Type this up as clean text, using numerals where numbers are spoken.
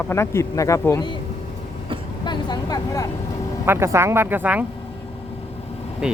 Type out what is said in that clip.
พนกิจนะครับผม บ้านกระสังบ้านพระรัน บ้านกระสังบ้านกระสัง